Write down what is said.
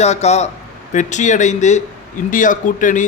வெற்றியடைந்து India கூட்டணி.